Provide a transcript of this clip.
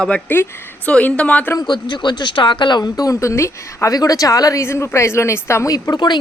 కాబట్టి సో ఇంత మాత్రం కొంచెం కొంచెం స్టాక్ అలా ఉంటూ ఉంటుంది. అవి కూడా చాలా రీజనబుల్ ప్రైస్లోనే ఇస్తాము. ఇప్పుడు కూడా.